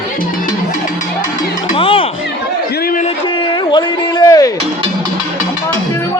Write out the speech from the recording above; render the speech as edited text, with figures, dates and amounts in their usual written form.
அம்மா திருவிளக்கு ஒளியிலே அம்மா.